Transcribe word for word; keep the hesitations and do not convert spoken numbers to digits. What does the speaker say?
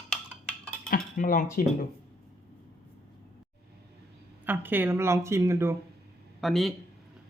อ่ะ มาลองชิมดู โอเค เรามาลองชิมกันดู ตอนนี้